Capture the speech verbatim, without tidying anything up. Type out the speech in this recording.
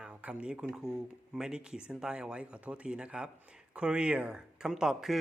คำนี้คุณครูไม่ได้ขีดเส้นใต้เอาไว้ขอโทษทีนะครับ Korea คำตอบคือ